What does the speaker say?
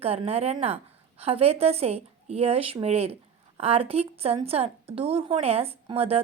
करणाऱ्यांना हवे तसे यश मिळेल. आर्थिक चणचण दूर होण्यास मदत.